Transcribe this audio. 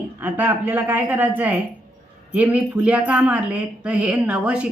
आता आपल्याला काय करायचं आहे, हे मी फुल्या का मारले तर हे नवं.